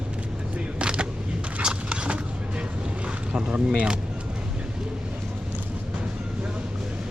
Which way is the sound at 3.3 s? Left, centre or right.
Right.